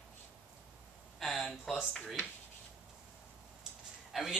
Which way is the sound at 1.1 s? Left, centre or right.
Centre.